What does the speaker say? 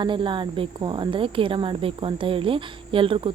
ನಾನೆಲ್ಲ ಆಡಬೇಕು, ಅಂದರೆ ಕೇರಮ್ ಆಡಬೇಕು ಅಂತ ಹೇಳಿ ಎಲ್ಲರೂ.